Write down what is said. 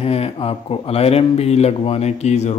हैं, आपको alloy rim भी लगवाने की ज़रूरत।